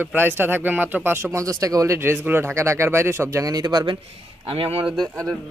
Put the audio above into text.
প্রাইসটা থাকবে মাত্র 550 টাকা হলে ড্রেসগুলো ঢাকার বাইরে সব জায়গায় নিতে পারবেন। আমি আমাদের।